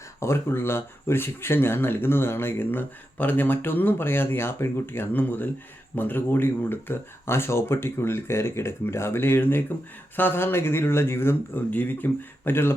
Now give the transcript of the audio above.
അവർക്കുള്ള ഒരു ശിക്ഷ ഞാൻ നൽകുന്നതാണ് എന്ന് പറഞ്ഞ മറ്റൊന്നും പറയാതെ ആ പെൺകുട്ടി അന്ന് മുതൽ മന്ത്രകോടി കൊടുത്ത് ആ ശവപ്പെട്ടിക്കുള്ളിൽ കയറി കിടക്കും. രാവിലെ എഴുന്നേക്കും, സാധാരണഗതിയിലുള്ള ജീവിതം ജീവിക്കും. മറ്റുള്ള.